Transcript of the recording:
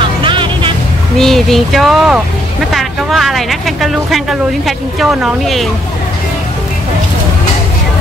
นี่จิงโจ้แม่ตาก็ว่าอะไรนะแคนการูแคนการูที่แท้จิงโจ้น้องนี่เอง